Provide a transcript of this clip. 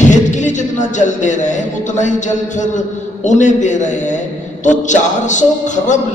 खेत के लिए जितना जल दे रहे हैं उतना ही जल फिर उन्हें दे रहे हैं, तो 400 खरब।